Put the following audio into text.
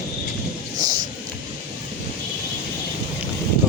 তো।